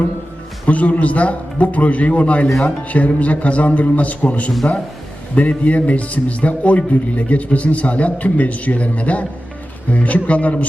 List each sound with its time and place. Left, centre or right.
0.6 s a man's voice: left